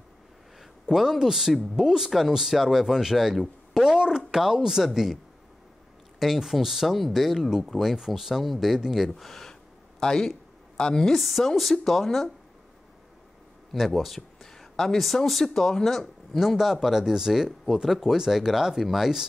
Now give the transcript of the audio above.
Quando se busca anunciar o evangelho por causa de, em função de lucro, em função de dinheiro, aí a missão se torna negócio. A missão se torna, não dá para dizer outra coisa, é grave, mas